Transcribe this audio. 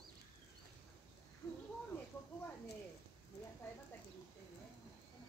もうね、ここはね、もう野菜畑にしてね。